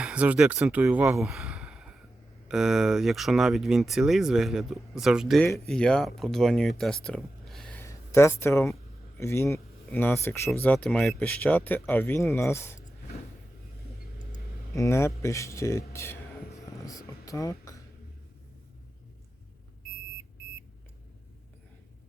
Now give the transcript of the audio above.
Завжди акцентую увагу, якщо навіть він цілий з вигляду, завжди я продзвонюю тестером. Тестером він у нас, якщо взяти, має пищати, а він у нас не пищить. Зараз отак.